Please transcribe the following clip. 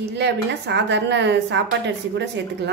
இல்லை அப்படின்னா சாதாரண சாப்பாட்டு அரிசி கூட சேர்த்துக்கலாம்.